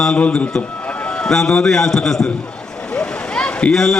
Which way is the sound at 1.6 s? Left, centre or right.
Centre.